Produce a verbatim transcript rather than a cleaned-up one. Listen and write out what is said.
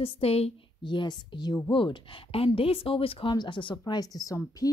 Stay? Yes, you would. And this always comes as a surprise to some people.